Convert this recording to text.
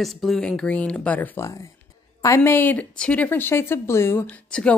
This blue and green butterfly. I made two different shades of blue to go